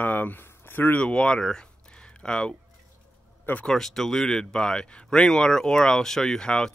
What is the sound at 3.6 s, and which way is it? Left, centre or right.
Speech, centre.